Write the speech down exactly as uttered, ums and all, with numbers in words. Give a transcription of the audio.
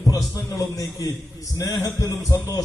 പ്രശ്നങ്ങളും നീക്കി സ്നേഹത്തിലും സന്തോഷ.